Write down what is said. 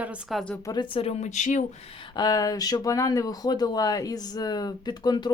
Розказую по рицарю мечів, щоб вона не виходила із під контролю.